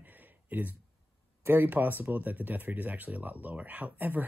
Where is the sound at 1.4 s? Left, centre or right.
Right.